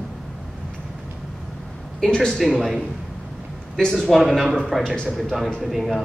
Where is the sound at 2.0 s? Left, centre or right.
Centre.